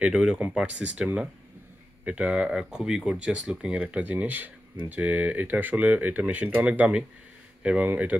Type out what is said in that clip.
এটা ওই রকম পার্ট সিস্টেম না, এটা খুবই গর্জিয়াস লুকিংয়ের একটা জিনিস। যে এটা আসলে এটা মেশিনটা অনেক দামি এবং এটা।